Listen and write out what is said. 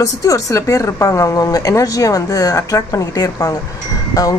சுற்றி ஒரு சில பேர் இருப்பாங்க, அவங்கவுங்க எனர்ஜியை வந்து அட்ராக்ட் பண்ணிக்கிட்டே இருப்பாங்க.